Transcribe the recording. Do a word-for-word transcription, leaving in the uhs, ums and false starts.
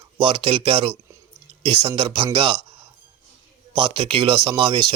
వారు తెలిపారు. ఈ సందర్భంగా పాత్రికేయుల సమావేశం.